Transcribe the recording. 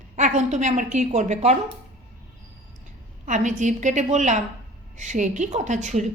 এখন তুমি আমার কি করবে করো। আমি জিভ কেটে বললাম, সে কি কথা?